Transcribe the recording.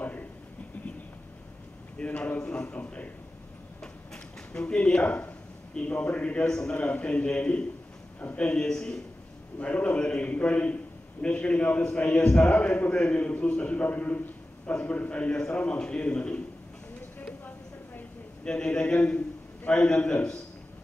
This not also not complied. 15 year ఈ property details తొందరగా obtain చేయండి. అబ్టైన్ చేసి, I don't know whether enquiry investigating officer file చేస్తారా, లేకపోతే మీరు through special prosecutor file చేస్తారా, మాకు తెలియదు మరి. Investigating officer file చేసి. They can file themselves.